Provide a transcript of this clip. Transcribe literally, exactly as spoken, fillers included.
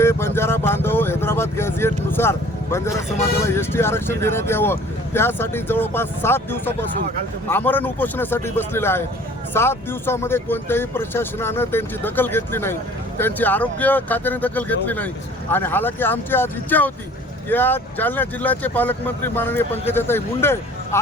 बंजारा बांधव हैदराबाद गॅझेटनुसार बंजारा समाजाला S T आरक्षण देण्यात यावं, त्यासाठी जवळपास सात दिवसापासून आमरण उपोषणासाठी बसलेले आहेत. सात दिवसामध्ये कोणत्याही प्रशासनानं त्यांची दखल घेतली नाही, त्यांची आरोग्य खात्याने दखल घेतली नाही. आणि हालाकी आमची आज इच्छा होती की या जालना जिल्ह्याचे पालकमंत्री माननीय पंकजाताई मुंडे.